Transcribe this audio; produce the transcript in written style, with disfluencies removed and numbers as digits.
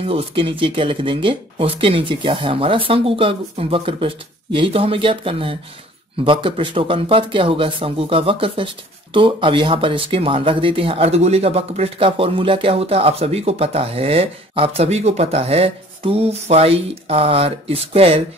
उसके नीचे क्या लिख देंगे, उसके नीचे क्या है हमारा शंकु का वक्र पृष्ठ। यही तो हमें ज्ञात करना है। वक्र पृष्ठों का अनुपात क्या होगा, शंकु का वक्र पृष्ठ। तो अब यहाँ पर इसके मान रख देते हैं। अर्धगोले का वक्र पृष्ठ का फॉर्मूला क्या होता है, आप सभी को पता है, आप सभी को पता है 2 पाई are square.